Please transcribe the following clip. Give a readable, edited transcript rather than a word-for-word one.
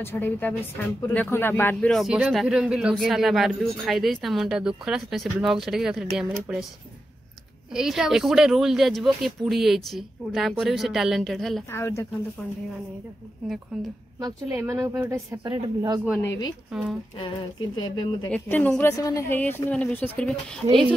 ଛଡେଇବି, ତାପରେ ସାମ୍ପୁରୁ। ଦେଖନ୍ତୁ ତା ବାର୍ବିର ଅବସ୍ଥା। ଫିରମ ବି ଲଗେଇ। ମୂଷା ତା ବାର୍ବିକୁ ଖାଇଦେଇଛି, ତା ମନଟା ଦୁଃଖ ହେଲା, ସେଥିପାଇଁ ସେ ଭ୍ଲଗ ଛାଡ଼ିକି ଏକାଥରେ ଡିଆଁ ମାରି ପଳେଇ ଆସିଛି। ଏଇଟା ଏକୁ ଗୋଟେ ରୁଲ ଦିଆଯିବ କି ପୁଡି ଯାଇଛି, ତାପରେ ବି ସେ ଟ୍ୟାଲେଣ୍ଟେଡ ହେଲା। ଆଉ ଦେଖନ୍ତୁ କଣ୍ଢେଇ ମାନେ, ଦେଖନ୍ତୁ। ଦେଖନ୍ତୁ। ମୁଁ ଆକ୍ଚୁଆଲି ଏମାନଙ୍କ ପାଇଁ ଗୋଟେ ସେପାରେଟ ଭ୍ଲଗ ବନେଇବି, କିନ୍ତୁ ଏବେ ମୁଁ ଏତେ ନୁଙ୍ଗୁରା ସେମାନେ ହେଇଯାଇଛନ୍ତି, ମାନେ ବିଶ୍ୱାସ କରିବେ ଏଇଥିରୁ।